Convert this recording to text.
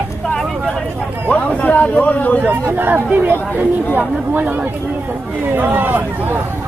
लड़ती भी नहीं थी, हमने।